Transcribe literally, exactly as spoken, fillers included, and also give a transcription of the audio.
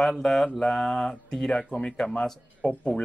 La tira cómica más popular.